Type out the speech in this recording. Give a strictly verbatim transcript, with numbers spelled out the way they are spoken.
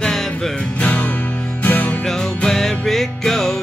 Ever known. Don't know where it goes.